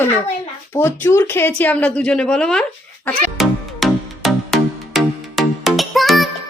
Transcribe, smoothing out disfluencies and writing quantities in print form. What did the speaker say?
হলো। প্রচুর খেয়েছি আমরা দুজনে, বলো মা। আজকে।